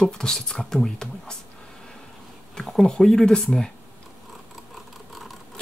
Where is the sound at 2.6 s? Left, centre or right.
Centre.